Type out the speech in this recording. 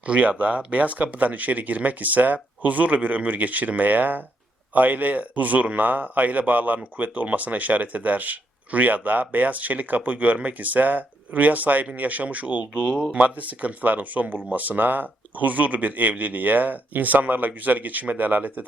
Rüyada beyaz kapıdan içeri girmek ise huzurlu bir ömür geçirmeye, aile huzuruna, aile bağlarının kuvvetli olmasına işaret eder. Rüyada beyaz çelik kapı görmek ise rüya sahibinin yaşamış olduğu maddi sıkıntıların son bulmasına, huzurlu bir evliliğe, insanlarla güzel geçime delalet eder.